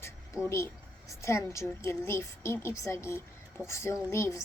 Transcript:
뿌리, stem 줄기, leaf 잎 잎사귀, 복수형 leaves.